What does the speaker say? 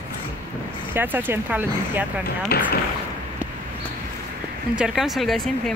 Piața centrală din Piatra Neamț. Încercăm să-l găsim pe